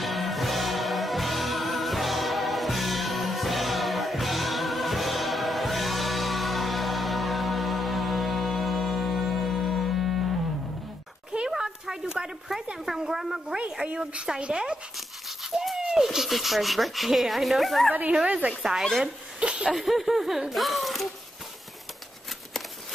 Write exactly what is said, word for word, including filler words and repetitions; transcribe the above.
Okay, Rocktide, you got a present from Grandma Great. Are you excited? Yay! This is for his birthday. I know somebody who is excited.